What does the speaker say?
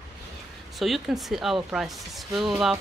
So you can see our prices. We love.